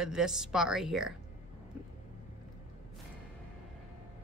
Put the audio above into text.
This spot right here.